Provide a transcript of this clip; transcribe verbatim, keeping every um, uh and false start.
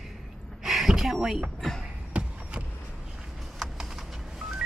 I can't wait.